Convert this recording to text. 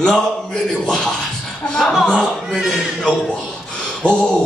Not many wise, not many noble. Oh,